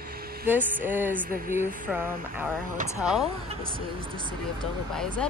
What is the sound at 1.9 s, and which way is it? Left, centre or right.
Speech, centre.